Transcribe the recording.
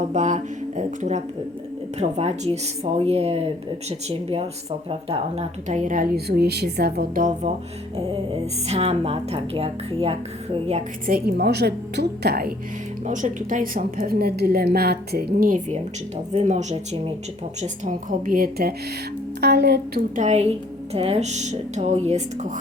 Która prowadzi swoje przedsiębiorstwo, prawda? Ona tutaj realizuje się zawodowo sama, tak jak chce i może tutaj są pewne dylematy, nie wiem, czy to wy możecie mieć, czy poprzez tą kobietę, ale tutaj też to jest kochanie.